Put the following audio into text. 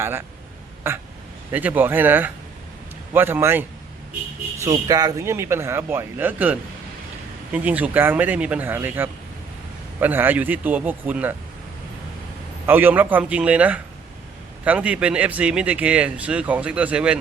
ละ อ่ะเดี๋ยวจะบอกให้นะ ว่าทำไม สูบกลางถึงจะมีปัญหาบ่อยเหลือเกิน จริงๆ สูบกลางไม่ได้มีปัญหาเลยครับ ปัญหาอยู่ที่ตัวพวกคุณน่ะ เอายอมรับความจริงเลยนะ ทั้งที่เป็น FC มิสเตอร์เคซื้อของ Sector 7